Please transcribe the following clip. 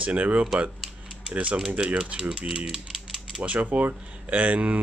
Scenario, but it is something that you have to be watch out for. And